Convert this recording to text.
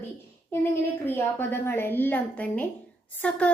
എന്നിങ്ങനെ ക്രിയാപദങ്ങളെല്ലാം തന്നെ.